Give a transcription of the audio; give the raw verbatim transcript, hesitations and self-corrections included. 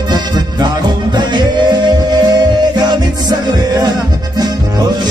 Da kommt ein Jäger mit seinem Gewehr.